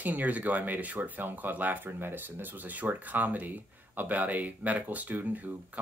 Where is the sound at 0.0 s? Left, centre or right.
Right.